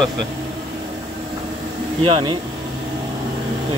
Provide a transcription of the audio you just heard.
Burası. Yani.